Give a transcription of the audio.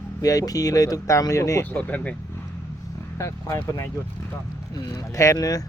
VIP เลยตุ๊กตามาอยู่นี่ สดนั่นเอง ถ้าควายคนไหนหยุดก็ แทนเลย